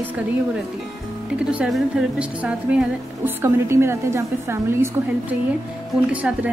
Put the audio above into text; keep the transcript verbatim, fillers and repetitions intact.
कर रही है वो रहती है, ठीक है। तो सेरेब्रल थेरेपिस्ट साथ में है, उस कम्युनिटी में रहते हैं जहाँ पे फैमिलीज को हेल्प चाहिए, वो उनके साथ रह।